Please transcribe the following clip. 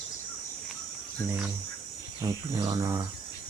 અને અહીં લેવાના.